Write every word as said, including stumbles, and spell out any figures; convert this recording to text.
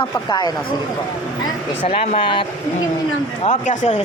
Ang pagkain, oh, sige po. Okay, salamat. Bigyan mo yung number. Okay, sige.